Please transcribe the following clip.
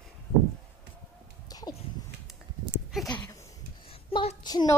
Okay. Okay. Much.